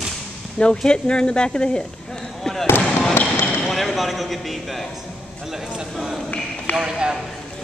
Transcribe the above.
No hitting her in the back of the head. I want everybody to go get bean bags. Except for if you already have them.